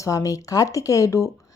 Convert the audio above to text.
స్వామి కార్తికేయుడు.